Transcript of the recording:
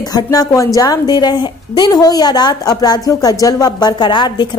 घटना को अंजाम दे रहे हैं। दिन हो या रात, अपराधियों का जलवा बरकरार दिख।